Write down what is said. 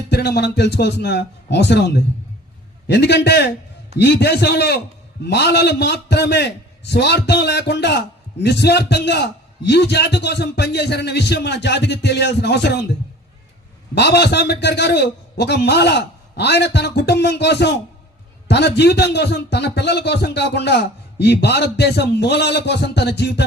చరిత్రను మనం తెలుసుకోవాల్సిన అవసరం ఉంది. ఎందుకంటే ఈ దేశంలో మాలలు మాత్రమే స్వార్థం లేకుండా నిస్వార్థంగా ఈ జాతి కోసం పనిచేశారనే విషయం మన జాతికి తెలియాల్సిన అవసరం ఉంది. బాబాసాహెబ్ అంబేద్కర్ గారు ఒక మాల. ఆయన తన కుటుంబం కోసం, తన జీవితం కోసం, తన పిల్లల కోసం కాకుండా ఈ భారతదేశ మూలాల కోసం తన జీవితాన్ని.